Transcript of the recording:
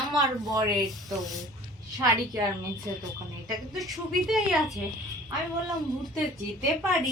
আমার বরের তো শাড়ি গার্মেন্টসের দোকানে, এটা কিন্তু সুবিধাই আছে। আমি বললাম ঘুরতে যেতে পারি।